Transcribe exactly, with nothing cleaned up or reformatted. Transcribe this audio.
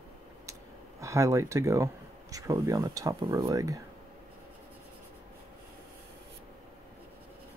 a highlight to go, which will probably be on the top of her leg.